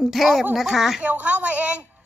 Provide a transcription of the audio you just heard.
เทพนะคะ เกี่ยวข้าวมาเอง